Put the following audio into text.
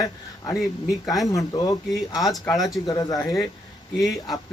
आणि मी काय म्हणतो की आज काळाची गरज आहे की.